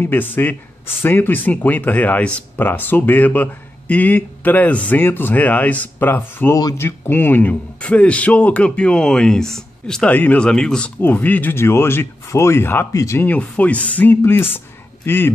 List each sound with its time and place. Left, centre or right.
0.0 s speech: left
2.5 s speech: left
5.0 s speech: left
6.0 s speech: left
7.8 s speech: left
10.0 s speech: left
10.4 s speech: centre
11.0 s speech: left
11.5 s speech: left
12.9 s speech: left
13.4 s speech: left